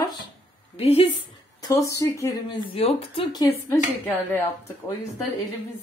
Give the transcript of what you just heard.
Biz toz şekerimiz yoktu. Kesme şekerle yaptık. O yüzden elimiz